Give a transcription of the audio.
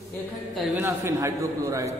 एक है terbinafine hydrochloride.